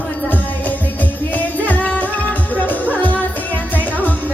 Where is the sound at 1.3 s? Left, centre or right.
Left.